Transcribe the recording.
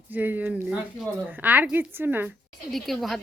সেই জন্যে আর কিচ্ছু না। এদিকে ভাত।